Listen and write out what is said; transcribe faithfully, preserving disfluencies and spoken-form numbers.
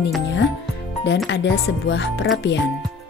Dindingnya dan ada sebuah perapian.